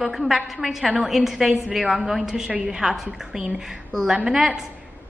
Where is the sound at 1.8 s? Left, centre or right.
Right; by 3.5 s centre.